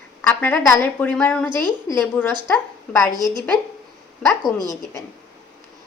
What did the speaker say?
আপনারা ডালের পরিমাণ অনুযায়ী লেবুর রসটা বাড়িয়ে দিবেন বা কমিয়ে দিবেন।